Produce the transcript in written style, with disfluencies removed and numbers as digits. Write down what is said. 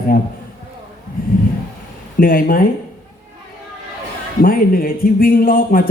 ครับ เหนื่อยไหม ไม่เหนื่อยที่วิ่งลอกมา